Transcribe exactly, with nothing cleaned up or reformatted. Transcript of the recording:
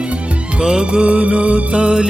গগন তলে।